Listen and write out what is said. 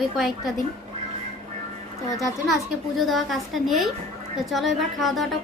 ওই কয়েকটা দিন। তো যার জন্য আজকে পুজো দেওয়ার কাজটা নেই। তো চলো এবার খাওয়া দাওয়াটা।